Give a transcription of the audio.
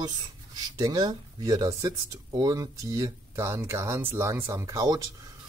Stängel, wie er da sitzt und die dann ganz langsam kaut.